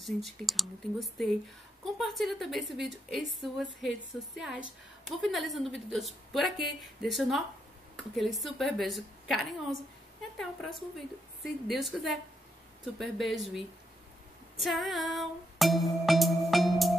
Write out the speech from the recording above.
Gente, clicar muito em gostei. Compartilha também esse vídeo em suas redes sociais. Vou finalizando o vídeo de hoje por aqui, deixando, ó, aquele super beijo carinhoso. E até o próximo vídeo, se Deus quiser. Super beijo e tchau!